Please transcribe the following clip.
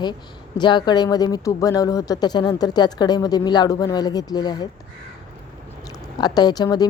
ज्या कढईमध्ये मी तूप बनवलं होतं त्याच्यानंतर त्याच कढईमध्ये मी लाडू बनवायला घेतलेले आहेत. आता याच्यामध्ये.